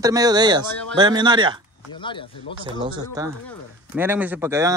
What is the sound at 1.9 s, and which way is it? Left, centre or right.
Speech, centre.